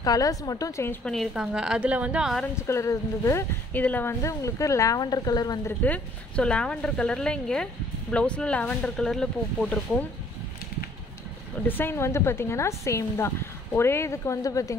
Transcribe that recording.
Colours மட்டும் change பண்ணியிருக்காங்க. அதில் வந்து ஆரஞ்சு கலர் இருந்தது, இதில் வந்து உங்களுக்கு லாவெண்டர் கலர் வந்திருக்கு. ஸோ லாவெண்டர் கலரில் இங்கே ப்ளவுஸில் லாவெண்டர் கலரில் பூ போட்டிருக்கும். டிசைன் வந்து பார்த்திங்கன்னா சேம் தான். ஒரே இதுக்கு வந்து பார்த்திங்கன்னா.